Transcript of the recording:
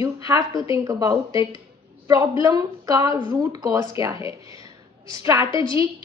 You have to think about that problem का root cause क्या है, strategy.